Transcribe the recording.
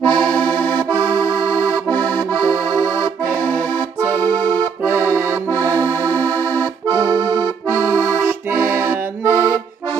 Wenn die Wunderkerzen brennen und die Sterne.